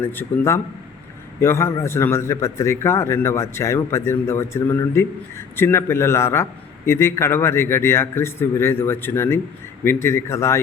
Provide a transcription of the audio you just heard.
ధ్యానించుకుందాం. యోహాను రాసిన మొదటి పత్రిక 2వ అధ్యాయం 18వ వచనం నుండి, చిన్న పిల్లలారా, ఇది కడవరి గడియ, క్రీస్తు విరోధి వచ్చునని వింటిరి కదా.